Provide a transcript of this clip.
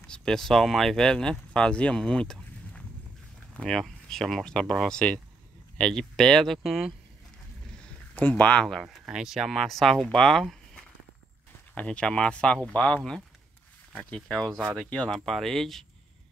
Esse pessoal mais velho, né? Fazia muito. Aí, ó, deixa eu mostrar pra vocês. É de pedra com barro, galera. A gente amassava o barro. A gente amassava o barro, né? Aqui que é usado aqui, ó, na parede.